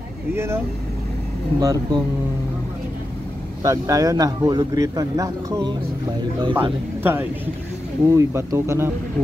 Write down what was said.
Yun o. Barkong Pag tayo nahulog rito, nako. Bye bye. Patay. Uy, bato ka na.